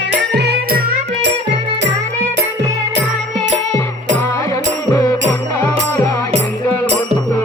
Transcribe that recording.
தாயன்பு கொண்டவளா எங்கள் முத்து.